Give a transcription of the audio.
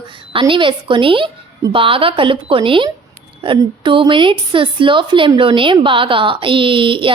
అన్నీ వేసుకొని బాగా కలుపుకొని 2 మినిట్స్ స్లో ఫ్లేమ్లోనే బాగా ఈ